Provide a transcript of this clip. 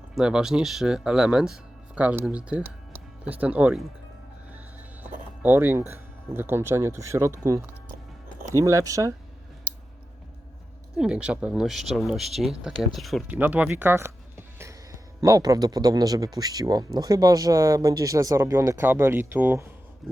Najważniejszy element w każdym z tych to jest ten o-ring. O-ring, wykończenie tu w środku. Im lepsze, tym większa pewność szczelności takiej MC4. Na dławikach mało prawdopodobne, żeby puściło. No chyba że będzie źle zarobiony kabel i tu.